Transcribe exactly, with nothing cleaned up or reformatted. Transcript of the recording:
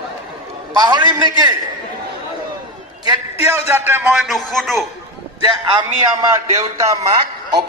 পাহৰিম নেকি? কেতিয়াও যাতে মই নুসুধো যে আমি আমাৰ দেউতা মাক।